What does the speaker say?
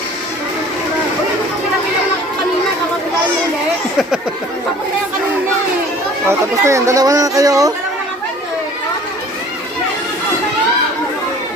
Uy, pinapilaw na kita kanina, kapapilahin mo ulit. Tapos na yung kanina eh. Oh, tapos na yan. Dalawa na kayo, oh. Dalawa na nga kayo eh.